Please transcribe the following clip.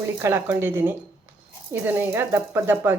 ಹುಳಿ ಕಾಳು ಹಾಕ್ಕೊಂಡಿದ್ದೀನಿ. ಇದನ್ನು ಈಗ ದಪ್ಪ ದಪ್ಪ.